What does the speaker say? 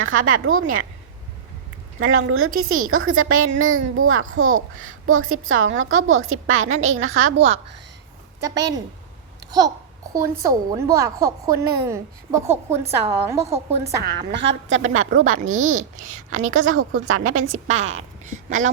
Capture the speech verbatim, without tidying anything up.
นะคะ แบบรูปเนี่ย มาลองดูรูปที่ สี่ ก็คือจะเป็น หนึ่ง บวก หก บวก สิบสอง แล้วก็บวก สิบแปด นั่นเองนะคะ บวก จะเป็น หกคูณศูนย์บวกหกคูณหนึ่งบวกหกคูณสองบวกหกคูณสามนะคะ จะเป็นแบบรูปแบบนี้ อันนี้ก็จะหกคูณสามได้เป็น สิบแปด มาลอง